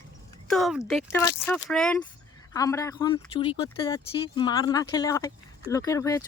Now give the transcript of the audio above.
তো দেখতে পাচ্ছ ফ্রেন্ডস, আমরা এখন চুরি করতে যাচ্ছি। মার না খেলে হয়, লোকের ভয়ে।